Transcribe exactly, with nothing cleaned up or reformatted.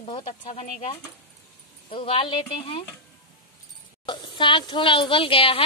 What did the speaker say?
बहुत अच्छा बनेगा। तो उबाल लेते हैं। साग थोड़ा उबल गया है।